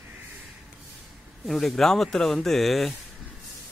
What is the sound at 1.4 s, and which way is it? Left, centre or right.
Speech, centre.